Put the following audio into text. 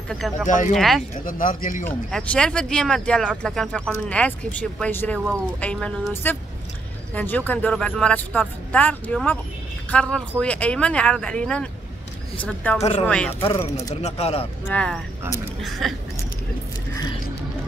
كنفيقوا من النعاس. هذا النهار ديال اليوم. هادشي عارفه الديامات ديال العطلة كنفيقوا من النعاس، كيمشي با يجري هو وأيمن ويوسف، كنجيو كنديروا بعض المرات فطور في الدار. اليوم قرر خويا ايمن يعرض علينا نتغداو مجموعين. قررنا درنا قرار.